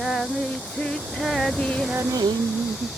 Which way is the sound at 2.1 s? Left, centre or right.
Right.